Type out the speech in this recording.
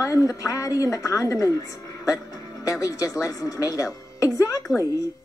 The patty and the condiments. But that leaves just lettuce and tomato. Exactly.